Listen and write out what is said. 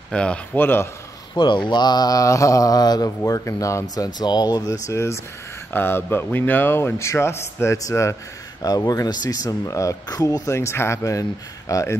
What a lot of work and nonsense all of this is. But we know and trust that we're going to see some cool things happen in